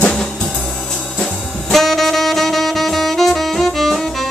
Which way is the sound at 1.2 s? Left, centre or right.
Centre.